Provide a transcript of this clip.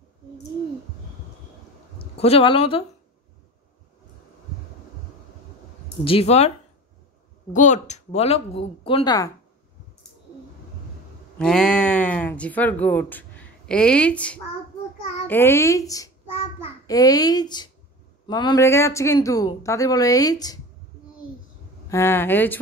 খোঁজো ভালো মতো। G for goat, বলো কোনটা? হ্যাঁ, G for goat. H, H, H. মামাম রেগে যাচ্ছে কিন্তু, তাড়াতাড়ি বলো এইচ। হ্যাঁ, এইচ।